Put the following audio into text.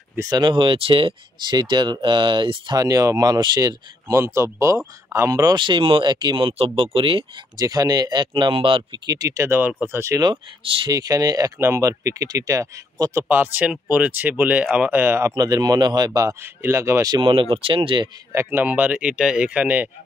বিছানো হয়েছে, সেইটার স্থানীয় মানুষের মন্তব্য। আমরাও সেই একই মন্তব্য করি, যেখানে ১ নাম্বার পিকেটিটা দেওয়ার কথা ছিল সেইখানে ১ নাম্বার পিকেটিটা কত পার্সেন্ট পড়েছে বলে আপনাদের মনে হয় বা এলাকাবাসী মনে করছেন যে ১ নাম্বার এটা এখানে।